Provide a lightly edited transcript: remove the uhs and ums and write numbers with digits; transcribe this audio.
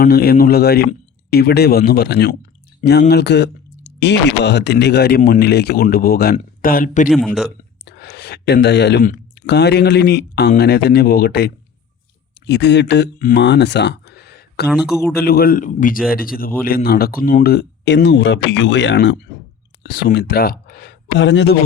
എന്നുള്ള കാര്യം ഇവിടെ വന്നു പറഞ്ഞു. ഞങ്ങൾക്ക് ഈ വിവാഹത്തിന്റെ കാര്യം മുന്നിലേക്ക് കൊണ്ടുപോകാൻ താല്പര്യമുണ്ട്. എന്തായാലും കാര്യങ്ങളിനി അങ്ങനെ തന്നെ പോകട്ടെ. ഇത് കേട്ട് മാനസ കണക്കുകൂട്ടലുകൾ വിചാരിച്ചതുപോലെ നടക്കുന്നുണ്ട് എന്ന് ഉറപ്പിക്കുകയാണ്. സുമിത്ര പറഞ്ഞതുപോലെ.